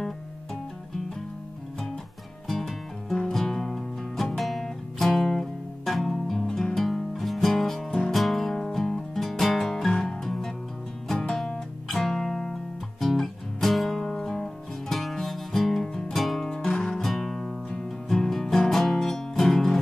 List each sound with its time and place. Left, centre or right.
2.4 s music: centre
11.9 s music: centre